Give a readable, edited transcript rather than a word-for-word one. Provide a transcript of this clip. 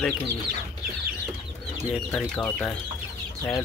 देखें जी, ये एक तरीका होता है। साइड।